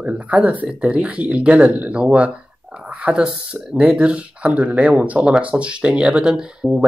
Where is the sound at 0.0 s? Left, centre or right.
Centre.